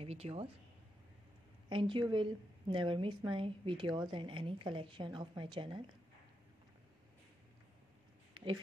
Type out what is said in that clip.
Videos, and you will never miss my videos and any collection of my channel. If